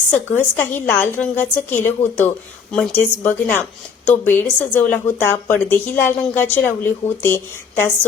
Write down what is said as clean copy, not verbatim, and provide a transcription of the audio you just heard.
सगळंच काही लाल रंगाचं केलं होतं. म्हणजेच बघ ना, तो बेड सजवला होता, पडदेही लाल रंगाचे लावले होते. त्या.